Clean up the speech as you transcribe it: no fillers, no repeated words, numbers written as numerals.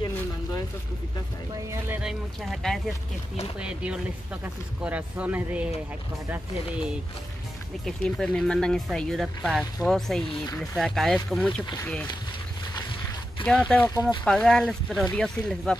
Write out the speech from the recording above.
Quien les mandó esas cositas a ella. Pues yo le doy muchas gracias, que siempre Dios les toca sus corazones de acordarse de que siempre me mandan esa ayuda para cosas, y les agradezco mucho porque yo no tengo cómo pagarles, pero Dios sí les va a